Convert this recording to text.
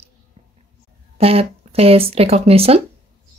Tap Face Recognition.